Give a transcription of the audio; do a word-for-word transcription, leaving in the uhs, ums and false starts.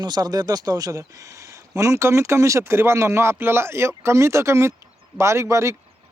नुसार देत असतो औषधं. म्हणून कमीत कमी शेतकरी बांधवांनो, आपल्याला कमीत कमी बारीक बारीक.